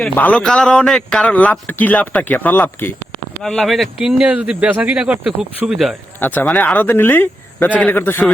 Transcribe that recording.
ভালো কালার অনেক, কারণ লাভ কি, লাভটা কি আপনার, লাভ কি? আমার লাভ এটা কিনে যদি বেচা কিনা করতে খুব সুবিধা হয়। আচ্ছা, মানে আড়তে নিলেই বেচা কিনা করতে সুবিধা।